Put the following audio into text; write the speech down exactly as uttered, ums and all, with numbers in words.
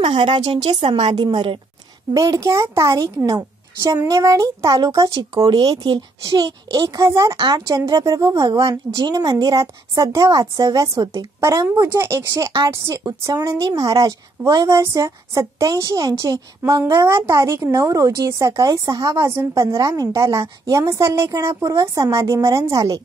महाराजांचे समाधी मरण. बेडक्या तारीख नऊ, शमनेवाडी, तालुका चिक्कोडी येथील श्री एक हजार आठ चंद्रप्रभू भगवान जीन मंदिरात सध्या वास्तव्यास होते. परमपूज्य एकशे आठ श्री उत्सवनंदी महाराज वय वर्ष सत्याऐंशी यांचे मंगळवार तारीख नऊ रोजी सकाळी सहा वाजून पंधरा मिनिटाला यमसल्लेखनापूर्वक समाधीमरण झाले.